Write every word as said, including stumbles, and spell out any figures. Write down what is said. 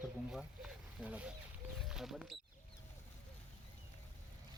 પૂંગવા. બંધ.